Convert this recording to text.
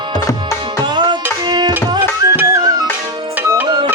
বাকি মাত্র।